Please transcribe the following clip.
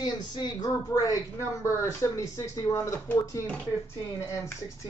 CNC group break number 7060. We're on to the 14, 15, and 16.